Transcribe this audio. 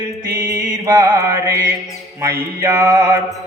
தீர்வாரே Maiyar.